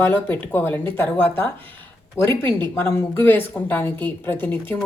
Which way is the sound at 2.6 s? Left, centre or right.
Left.